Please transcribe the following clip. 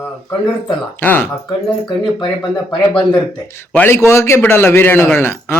ಕಣ್ಣಿರುತ್ತಲ್ಲ, ಆ ಕಣ್ಣಲ್ಲಿ ಕಣ್ಣಿಗೆ ಪರೆ ಬಂದಿರುತ್ತೆ. ಒಳಗೆ ಹೋಗಕ್ಕೆ ಬಿಡಲ್ಲ ವೀರ್ಯಾಣುಗಳನ್ನ.